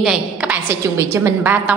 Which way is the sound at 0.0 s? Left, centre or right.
Centre.